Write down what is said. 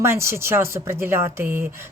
Менше часу приділяти.